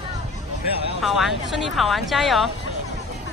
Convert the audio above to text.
跑完，顺利跑完，加油！